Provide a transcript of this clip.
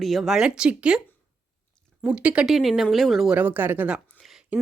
வளர்ச்சிக்கு முட்டுக்கட்டி நின்னவங்களே உங்களோட உறவுக்காரங்க தான்.